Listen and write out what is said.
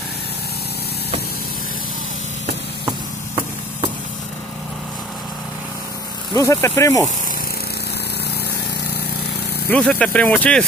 Lúcete, primo. Lúcete, primo Chis.